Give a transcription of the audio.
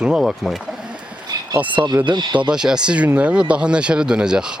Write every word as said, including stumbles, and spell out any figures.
Kusuruma bakmayın. Az sabredin. Dadaş eski günlerine daha neşeli dönecek.